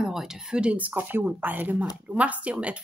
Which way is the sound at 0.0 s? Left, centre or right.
Centre.